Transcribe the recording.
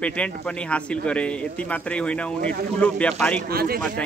Patent पनि हासिल गरे। यति मात्रै होइन, उनी ठुलो व्यापारीको रूपमा चाहिँ।